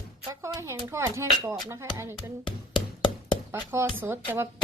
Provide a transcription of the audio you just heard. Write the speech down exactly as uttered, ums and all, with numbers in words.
ปลาข้อแห้งทอดแห้งกรอบนะคะ อันนี้เป็น ปลาข้อสดแต่ว่า